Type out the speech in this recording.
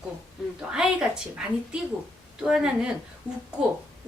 또 아이같이 많이 뛰고 또 하나는 웃고.